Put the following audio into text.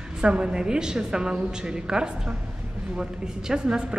Самое новейшее, самое лучшее лекарство. Вот. И сейчас у нас